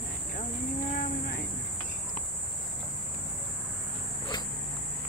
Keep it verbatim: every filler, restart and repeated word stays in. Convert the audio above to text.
Going anywhere, are we, mate?